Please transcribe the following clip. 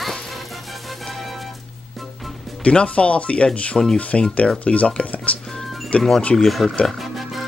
Do not fall off the edge when you faint there, please. Okay, thanks. Didn't want you to get hurt there.